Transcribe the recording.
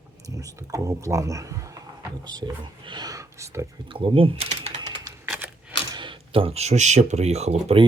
Ось такого плану. Зараз я його ось так відкладу. Так, що ще приїхало?